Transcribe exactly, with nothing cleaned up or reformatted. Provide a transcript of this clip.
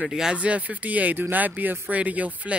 Isaiah fifty-eight, do not be afraid of your flesh.